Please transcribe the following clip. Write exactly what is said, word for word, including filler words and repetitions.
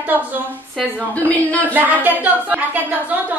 quatorze ans. seize ans. deux mille neuf. Mais à quatorze ans, à quatorze ans,